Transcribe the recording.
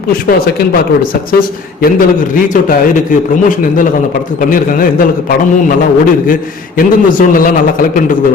Pushpa second பார்ட்டோட success எந்த அளவுக்கு reach out ஆயிருக்கு, ப்ரொமோஷன் எந்த அளவுக்கு அந்த படத்துக்கு பண்ணியிருக்காங்க, எந்த அளவுக்கு படமும் நல்லா ஓடி இருக்கு, எந்தெந்த ஜோன்லாம் நல்லா கலெக்ட் பண்ணிருக்குது.